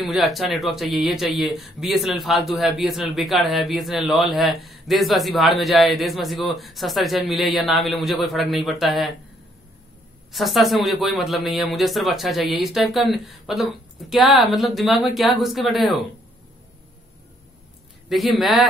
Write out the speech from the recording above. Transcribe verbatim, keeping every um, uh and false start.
मुझे अच्छा नेटवर्क चाहिए, ये चाहिए, बीएसएनएल फालतू है, बीएसएनएल बेकार है, बीएसएनएल लॉल है, देशवासी बाहर में जाए, देशवासी को सस्ता रिचार्ज मिले या ना मिले मुझे कोई फर्क नहीं पड़ता है, सस्ता से मुझे कोई मतलब नहीं है, मुझे सिर्फ अच्छा चाहिए। इस टाइप का मतलब क्या, मतलब दिमाग में क्या घुस के बैठे हो। देखिए मैं।